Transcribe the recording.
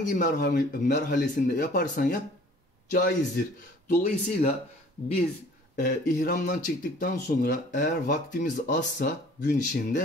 Hangi merhalesinde yaparsan yap caizdir. Dolayısıyla biz ihramdan çıktıktan sonra eğer vaktimiz azsa gün içinde.